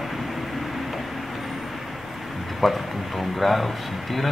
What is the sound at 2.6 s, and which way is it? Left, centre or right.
Speech, centre.